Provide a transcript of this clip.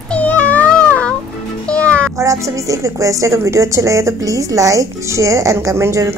और आप सभी से एक रिक्वेस्ट है, अगर वीडियो अच्छे लगे तो please like, share and comment जरूर।